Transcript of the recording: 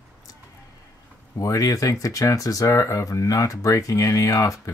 What do you think the chances are of not breaking any off